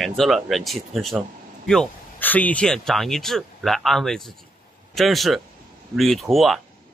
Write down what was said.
选择了忍气吞声，用吃一堑长一智来安慰自己，真是旅途啊。